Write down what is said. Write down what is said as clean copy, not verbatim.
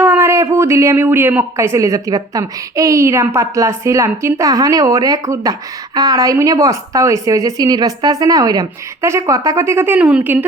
আমার ফু দিলে আমি উড়িয়ে মক্কায় চলে যেতে পারতাম, এইরাম পাতলা ছিলাম। কিন্তু আহানে ওরে ক্ষুদা 2.5 মুনে বস্তা হয়েছে, ওই যে চিনির বস্তা আছে না ওইরাম। তা সে কথা কথি কথি নুন কিন্তু।